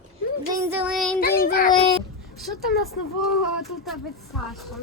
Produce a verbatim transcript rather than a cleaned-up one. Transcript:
Дзинь-дзелень, дзинь-дзелень. Що там у нас нового тут від Саші?